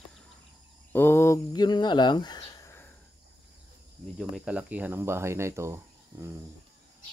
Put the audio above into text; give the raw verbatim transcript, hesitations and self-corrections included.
O yun nga lang, medyo may kalakihan ng bahay na ito. Mm.